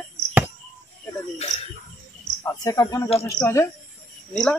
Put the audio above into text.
এটা নীলা। আর শেখার জন্য যথেষ্ট আছে নীলা।